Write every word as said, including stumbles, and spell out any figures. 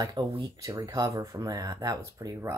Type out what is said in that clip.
Like a week to recover from that. That was pretty rough.